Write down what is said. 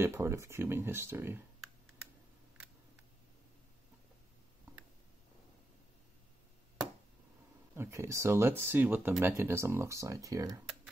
A part of cubing history. Okay, so let's see what the mechanism looks like here.